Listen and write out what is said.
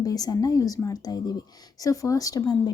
ಬೇಸನ್ನು use ಮಾಡ್ತಾ ಇದ್ದೀವಿ. So first ಬಂದುಬಿಟ್ಟು.